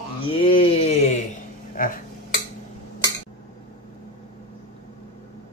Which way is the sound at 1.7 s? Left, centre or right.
Left.